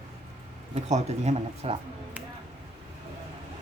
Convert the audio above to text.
ไปคอยตัวนี้ให้มันสลับ